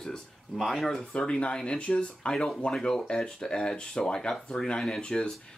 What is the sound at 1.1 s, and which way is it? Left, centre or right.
Speech, centre.